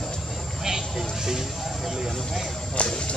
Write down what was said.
ពីលឿន។